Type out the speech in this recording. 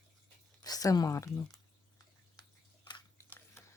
Все марно.